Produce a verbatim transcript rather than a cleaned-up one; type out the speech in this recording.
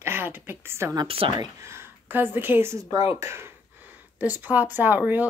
I had to pick the stone up, sorry. Because the case is broke. This pops out real